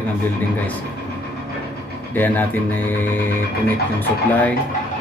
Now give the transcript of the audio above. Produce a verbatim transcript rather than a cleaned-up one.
Ng building guys. Diyan natin i-connect yung supply.